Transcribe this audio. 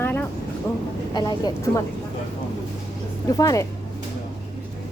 แล้วโอ้ I like it too much. You find it?